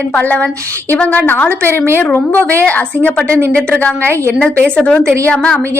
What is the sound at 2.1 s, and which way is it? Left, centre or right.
A woman's voice, left.